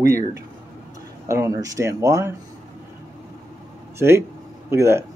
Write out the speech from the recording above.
Weird. I don't understand why. See? Look at that.